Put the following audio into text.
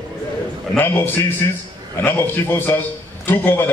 A number of CECs, a number of chief officers took over the